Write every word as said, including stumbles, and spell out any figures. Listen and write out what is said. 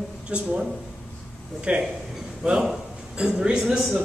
Just one? Okay. Well, the reason this is a